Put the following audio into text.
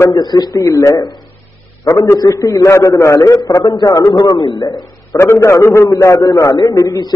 பிரபஞ்ச சிருஷ்டி இல்லை. பிரபஞ்ச சிருஷ்டி இல்லாததுனாலே பிரபஞ்ச அனுபவம் இல்லை. பிரபஞ்ச அனுபவம் இல்லாததுனாலே நிர்விசேஷ.